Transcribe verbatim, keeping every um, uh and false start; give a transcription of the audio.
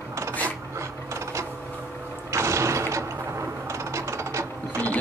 Wie